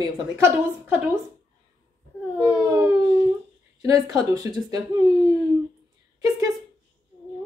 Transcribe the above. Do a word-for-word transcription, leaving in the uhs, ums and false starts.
Or something. Cuddles, cuddles. Mm. She knows cuddles, she'll just go, hmm. Kiss, kiss.